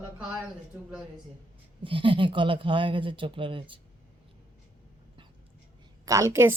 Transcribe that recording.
কলা খাওয়া হয়ে গেছে, চোখলা রয়েছে। কালকে।